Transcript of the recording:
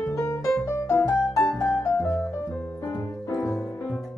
(no speech)